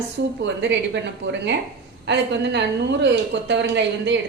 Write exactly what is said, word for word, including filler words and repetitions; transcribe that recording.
Soup வந்து ready பண்ண போகிறேங்க. அதுக்கு வந்து நான் நூறு கொத்தவரங்காய் வந்து.